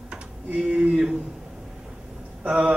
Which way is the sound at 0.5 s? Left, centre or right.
Right.